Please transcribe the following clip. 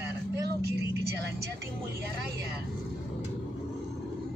Belok kiri ke Jalan Jatimulya Raya.